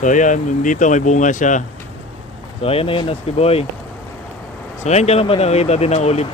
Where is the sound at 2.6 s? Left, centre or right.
Left.